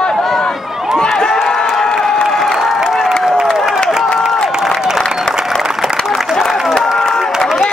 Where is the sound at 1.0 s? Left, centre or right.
Centre.